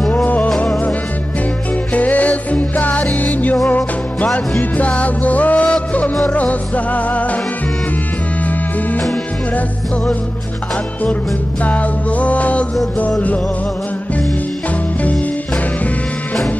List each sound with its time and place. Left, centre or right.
0.1 s music: left
2.0 s music: left
11.6 s music: left